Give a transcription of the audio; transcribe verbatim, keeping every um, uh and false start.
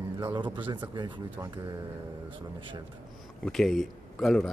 La loro presenza qui ha influito anche sulla mia scelta. Ok, allora.